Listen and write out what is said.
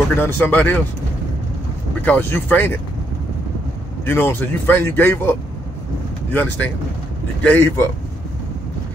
Working under somebody else because you fainted. You know what I'm saying? You fainted, you gave up. You understand? You gave up.